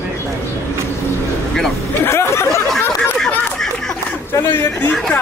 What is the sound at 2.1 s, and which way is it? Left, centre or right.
Speech, left.